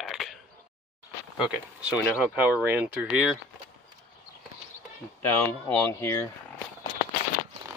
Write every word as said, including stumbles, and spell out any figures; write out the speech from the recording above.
Okay, so we now have power ran through here, down along here.